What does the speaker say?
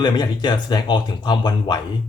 เลยไม่อยากที่จะแสดงออกถึงความหวั่นไหว